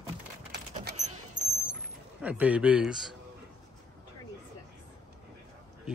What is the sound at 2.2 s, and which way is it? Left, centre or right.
Speech, centre.